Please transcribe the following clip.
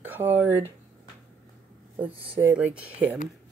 Card. Let's say like him.